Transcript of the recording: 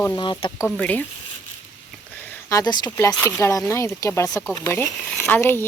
ಅವನ್ನ ತಕ್ಕೊಂಬಿಡಿ. ಆದಷ್ಟು ಪ್ಲಾಸ್ಟಿಕ್ಗಳನ್ನು ಇದಕ್ಕೆ ಬಳಸೋಕೆ ಹೋಗಬೇಡಿ. ಆದರೆ.